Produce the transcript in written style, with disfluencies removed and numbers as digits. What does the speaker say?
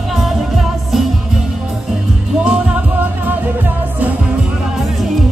De gracia, una poca de gracia.